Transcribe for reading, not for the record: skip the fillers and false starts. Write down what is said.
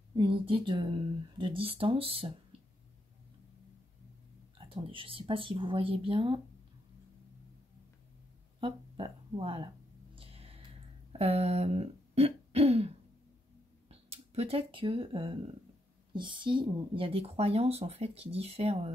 Une idée de distance. Attendez, je ne sais pas si vous voyez bien. Hop, voilà. Peut-être que ici, il y a des croyances en fait qui diffèrent.